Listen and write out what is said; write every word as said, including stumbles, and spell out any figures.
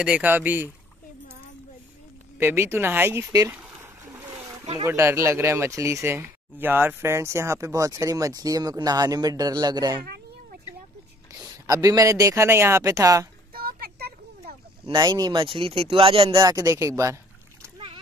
देखा अभी। बेबी तू नहाएगी फिर? मेरे को डर लग रहा है मछली से। यार फ्रेंड्स यहाँ पे बहुत सारी मछली है, मेरे को नहाने में डर लग रहा है। अभी मैंने देखा ना यहाँ पे था। तो पत्थर घूम रहा होगा। नहीं नहीं मछली थी। तू आज अंदर आके देख एक बार।